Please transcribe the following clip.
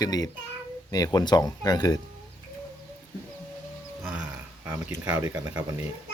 จิ้งหรีด นี่คนส่องกลางคืน มากินข้าวด้วยกันนะครับ วันนี้